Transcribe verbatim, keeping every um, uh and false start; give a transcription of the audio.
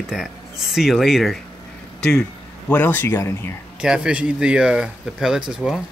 That. See you later. Dude, what else you got in here? Catfish eat the uh, the pellets as well?